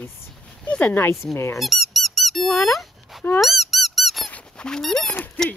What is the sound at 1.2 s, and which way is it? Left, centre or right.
Speech, left.